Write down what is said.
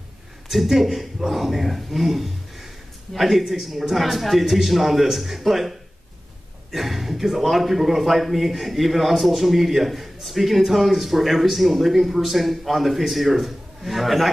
Today, oh man, I need to take some more time teaching on this, but because a lot of people are going to fight me, even on social media. Speaking in tongues is for every single living person on the face of the earth. And I